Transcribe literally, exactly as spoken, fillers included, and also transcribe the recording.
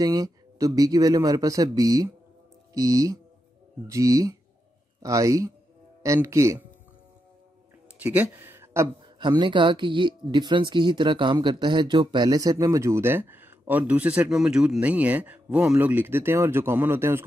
चाहिए। तो बी की वैल्यू हमारे पास है B E G I and K, ठीक है। अब हमने कहा कि ये डिफरेंस की ही तरह काम करता है, जो पहले सेट में मौजूद है और दूसरे सेट में मौजूद नहीं है वो हम लोग लिख देते हैं, और जो कॉमन होते हैं उसको।